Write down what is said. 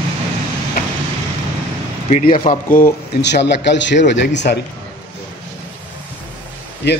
PDF आपको इंशाल्लाह कल शेयर हो जाएगी सारी। ये।